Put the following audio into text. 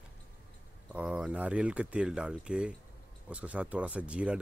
और नारियल का तेल डाल के उसके साथ थोड़ा सा जीरा।